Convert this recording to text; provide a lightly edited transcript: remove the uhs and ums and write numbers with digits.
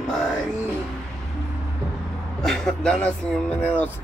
Mari. Danas je mene.